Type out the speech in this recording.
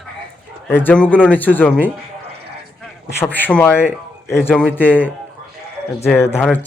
এই জমিগুলো নিচু জমি, সবসময় এই জমিতে যে ধানের।